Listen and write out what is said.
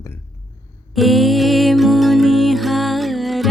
এ মনিহার।